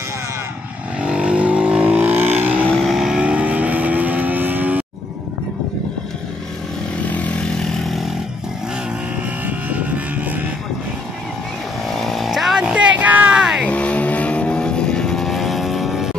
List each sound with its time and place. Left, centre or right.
0.9 s vehicle: right
2.0 s vehicle: right
3.0 s vehicle: centre
3.3 s vehicle: right
7.1 s vehicle: left
9.5 s vehicle: right
11.9 s chainsaw: centre
12.5 s a sound: right
12.9 s a sound: right
13.7 s vehicle: left; by 15.2 s centre
15.2 s vehicle: centre